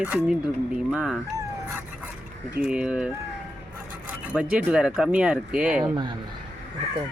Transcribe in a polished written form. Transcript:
செஞ்சுட்டு இருக்க முடியுமா? இதுக்கு பட்ஜெட் வேறு கம்மியாக இருக்குது. ஆமாம் ஆமாம்.